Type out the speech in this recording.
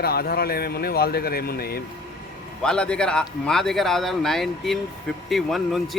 ఆధారాలు ఏమేమి ఉన్నాయి? వాళ్ళ దగ్గర ఏమున్నాయి? వాళ్ళ దగ్గర, మా దగ్గర ఆధారాలు 1951 నుంచి.